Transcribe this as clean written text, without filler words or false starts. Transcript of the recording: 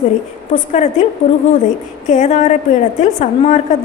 புஷ்கரத்தில் புருகூதை, கேதார பீடத்தில் சன்மார்க்க.